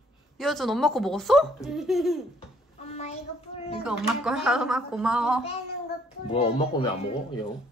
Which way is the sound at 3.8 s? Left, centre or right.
Centre.